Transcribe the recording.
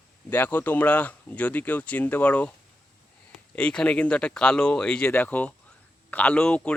দেখো তোমরা যদি কেউ চিনতে পারো, এইখানে কিন্তু একটা কালো, এই যে দেখো কালো করে।